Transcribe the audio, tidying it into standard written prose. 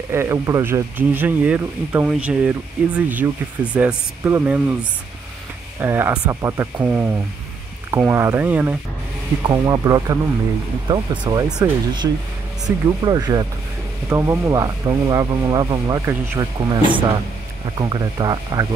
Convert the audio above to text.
É um projeto de engenheiro, então o engenheiro exigiu que fizesse pelo menos a sapata com a aranha, né? E com uma broca no meio. Então, pessoal, é isso aí, a gente seguiu o projeto. Então vamos lá, vamos lá, vamos lá, vamos lá, que a gente vai começar a concretar agora.